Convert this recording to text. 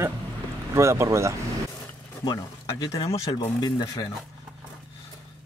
Rueda por rueda. Bueno, aquí tenemos el bombín de freno.